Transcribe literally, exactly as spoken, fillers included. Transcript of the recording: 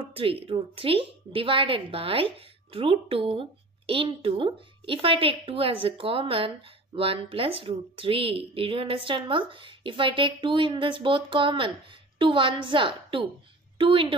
Root three, root three divided by root two into, if I take two as a common, one plus root three. Did you understand, ma? If I take two in this both common, two ones are two. two into